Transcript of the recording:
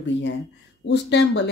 भी हैं। उस टाइम भले।